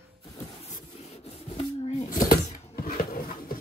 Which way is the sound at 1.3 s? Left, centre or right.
Left.